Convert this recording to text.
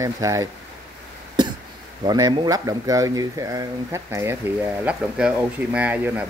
Em xài. Còn anh em muốn lắp động cơ như khách này thì lắp động cơ Oshima vô nè.